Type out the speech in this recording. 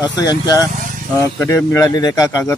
असं यांच्या कडे मिळालेल्या एका कागद.